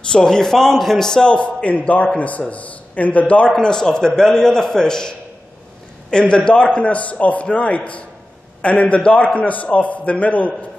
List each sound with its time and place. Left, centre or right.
0.1 s a man's voice: centre
1.2 s a man's voice: left